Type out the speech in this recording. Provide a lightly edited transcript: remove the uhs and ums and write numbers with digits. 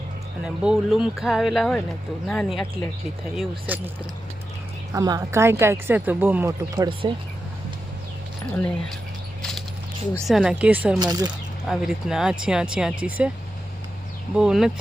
અને બહુ લુમખા આવેલા હોય ને તો નાની આટલી આટલી થાય એવું છે મિત્રો. આમાં કાંઈ કાંઈક છે તો બહુ મોટું ફળ છે. અને એવું છે ને કેસરમાં જો આવી રીતના આછી આછી આછી છે, બહુ નથી.